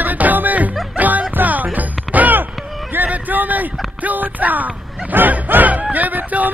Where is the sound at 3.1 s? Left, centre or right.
Right.